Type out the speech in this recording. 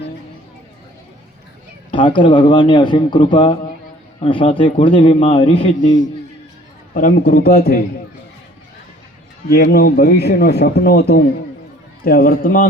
ઠાકર ભગવાનની અસીમ કૃપા અને સાથે કુળદેવી માં હરિસિદ્ધની પરમ કૃપાથી જે એમનું ભવિષ્યનું સપનું હતું તે વર્તમાન.